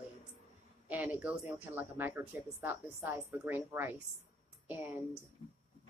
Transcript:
And it goes in kind of like a microchip. It's about the size of a grain of rice. And